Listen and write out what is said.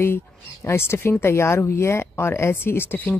Stuffing तैयार हुई है और ऐसी स्टफिंग।